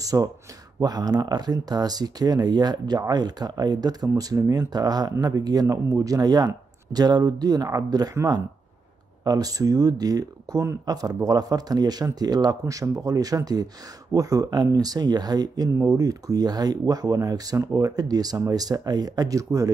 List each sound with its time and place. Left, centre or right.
0.0 s speech: right
9.2 s speech: right